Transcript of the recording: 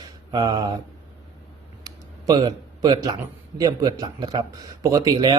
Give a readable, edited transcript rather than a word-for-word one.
เปิดหลังเลี่ยมเปิดหลังนะครับ ปกติแล้ว